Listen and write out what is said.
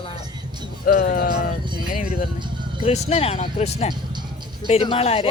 എങ്ങനെ ഇവർ പറഞ്ഞു, കൃഷ്ണനാണോ? കൃഷ്ണൻ പെരുമാളാര്?